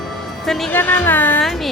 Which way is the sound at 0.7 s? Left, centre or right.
Left.